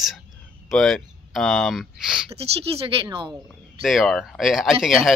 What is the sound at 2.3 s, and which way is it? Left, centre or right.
Speech, right.